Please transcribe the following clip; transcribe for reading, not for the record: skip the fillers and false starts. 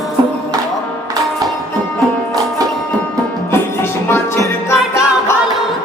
ইলিশ মাছের কাঁটা ভালো।